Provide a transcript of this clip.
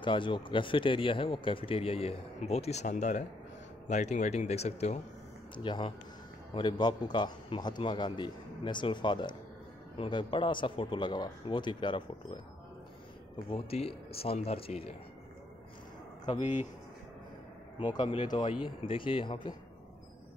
का जो कैफेटेरिया है वो कैफेटेरिया ये है, बहुत ही शानदार है। लाइटिंग वाइटिंग देख सकते हो। यहाँ हमारे बापू का महात्मा गांधी नेशनल फादर, उनका एक बड़ा सा फोटो लगा हुआ, बहुत ही प्यारा फोटो है। तो बहुत ही शानदार चीज़ है। कभी मौका मिले तो आइए, देखिए यहाँ पे।